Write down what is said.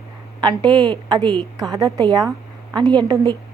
అంటే అది కాదత్తయ్య అని అంటుంది.